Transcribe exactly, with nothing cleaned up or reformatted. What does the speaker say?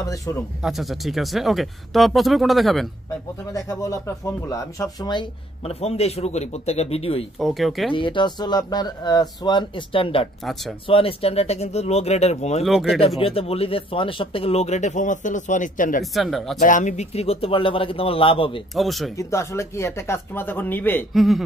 আমাদের শোরুম। আচ্ছা আচ্ছা ঠিক আছে, ওকে। তো প্রথমে কোনটা দেখাবেন? ভাই প্রথমে দেখাবো হলো আপনার ফোমগুলো। আমি সব সময় মানে ফোম দিয়ে শুরু করি প্রত্যেকটা ভিডিওই। ওকে ওকে। এটা হচ্ছে হলো আপনার সোয়ান স্ট্যান্ডার্ড। আচ্ছা, সোয়ান স্ট্যান্ডার্ডটা কিন্তু লো গ্রেডের ফোম। আমি প্রত্যেকটা ভিডিওতে বলি যে সোয়ানের সবথেকে লো গ্রেডের ফোম হচ্ছে হলো Schwann standard. Standard, আচ্ছা। ভাই আমি বিক্রি করতে পারলে পরে কিন্তু আমার লাভ হবে। অবশ্যই। কিন্তু আসলে কি একটা কাস্টমার যখন নিবে